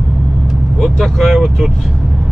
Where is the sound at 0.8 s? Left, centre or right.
Centre.